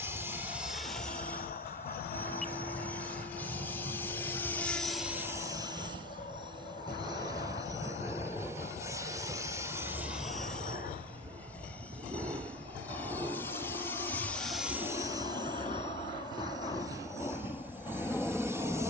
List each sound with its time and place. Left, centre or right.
0.0 s vehicle: centre
7.1 s vehicle: centre
12.1 s train: centre
13.1 s vehicle: centre
17.9 s vehicle: centre